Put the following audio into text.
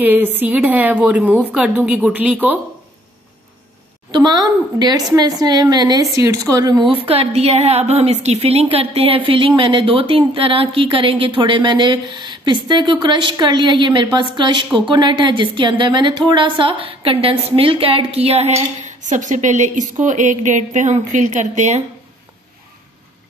Seed है वो remove कर दूंगी गुठली को। तमाम डेट्स में इसमें मैंने सीड्स को रिमूव कर दिया है। अब हम इसकी फिलिंग करते हैं। फिलिंग मैंने 2-3 तरह की करेंगे। थोड़े मैंने पिस्ते को क्रश कर लिया। ये मेरे पास क्रश कोकोनट है जिसके अंदर मैंने थोड़ा सा condense milk add किया है। सबसे पहले इसको एक डेट पे हम फिल करते हैं।